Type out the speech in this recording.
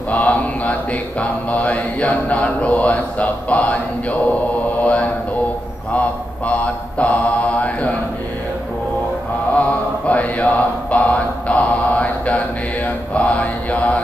Dukkhaṃ adhigameyya naro sapañño. Dukkhappattā ca niddukkhā, bhayappattā ca nibbhayā,